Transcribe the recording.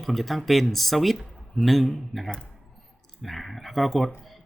ผมจะตั้งเป็นสวิตช์1นะครับ นะแล้วก็กด